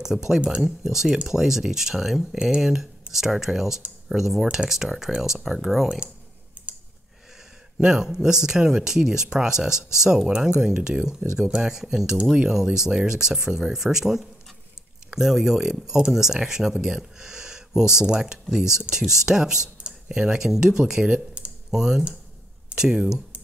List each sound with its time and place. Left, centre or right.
0.0 s speech: centre
6.6 s clicking: right
7.8 s speech: centre
21.0 s speech: right
21.6 s speech: centre